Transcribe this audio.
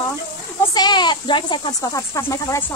Puset! Dry puset, crabs ko, crabs, crabs, my favorite.